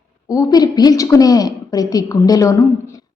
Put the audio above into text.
ఊపిరి పీల్చుకునే ప్రతి గుండెలోనూ.